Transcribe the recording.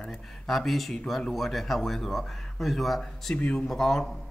တယ်ဒါ PHP အတွက်လိုအပ်တဲ့ hardware ဆိုတော့အဲ့ဆိုက CPU မကောင်း။